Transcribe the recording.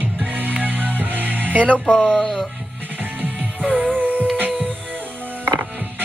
Hello po.